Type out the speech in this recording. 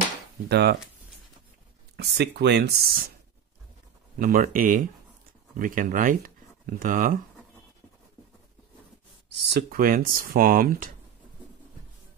The sequence number A, we can write the sequence formed.